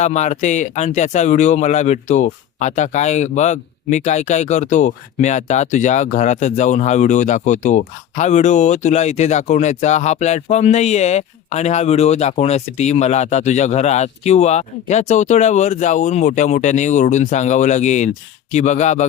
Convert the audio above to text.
मारते आणि त्याचा व्हिडिओ मला भेटतो. आता काय बघ मी काय काय करतो. मी आता तुझ्या घरातच जाऊन हा व्हिडिओ दाखवतो. हा व्हिडिओ तुला इथे दाखवण्याचा हा प्लॅटफॉर्म नाही आहे आणि हा व्हिडिओ दाखवण्यासाठी मला आता तुझ्या घरात किंवा या चौथड्यावर जाऊन मोठ्या मोठ्याने ओरडून सांगावं लागेल की बघा बघा.